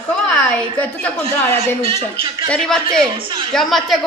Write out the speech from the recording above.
Vai, è tutto al contrario la denuncia. Ti arriva a te. Gianmatteo.